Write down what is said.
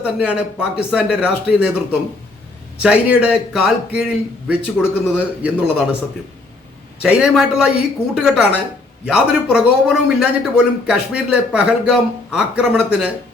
തന്നെയാണ് പാകിസ്ഥാന്റെ രാഷ്ട്രീയ നേതൃത്വം ചൈനയുടെ കാൽക്കീഴിൽ വെച്ചു കൊടുക്കുന്നത് എന്നുള്ളതാണ് സത്യം. ചൈനയുമായിട്ടുള്ള ഈ കൂട്ടുകെട്ടാണ് യാതൊരു പ്രകോപനവും ഇല്ലാഞ്ഞിട്ട് പോലും കാശ്മീരിലെ പഹൽഗാം ആക്രമണത്തിന്